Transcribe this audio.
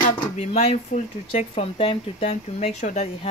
Have to be mindful to check from time to time to make sure that it has.